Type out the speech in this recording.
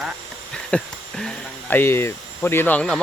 ไอ้พอดีน้องเอา